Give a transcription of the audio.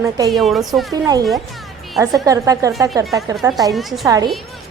काही एवढं सोपी नाही आहे. असं करता करता करता करता ताईंची साडी.